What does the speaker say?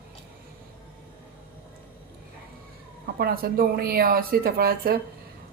आपण असं दोन्ही सीताफळाचं.